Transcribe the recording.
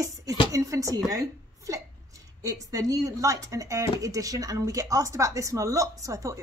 This is the Infantino Flip. It's the new light and airy edition, and we get asked about this one a lot, so I thought it